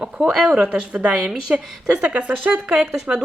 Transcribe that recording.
Około euro też wydaje mi się. To jest taka saszetka, jak ktoś ma